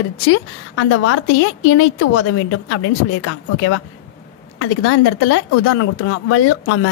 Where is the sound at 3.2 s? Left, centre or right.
Left.